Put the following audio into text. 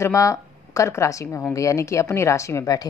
चंद्रमा कर्क राशि में होंगे, यानी कि अपनी राशि में बैठे।